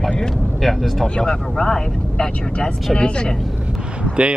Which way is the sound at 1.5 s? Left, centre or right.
Left.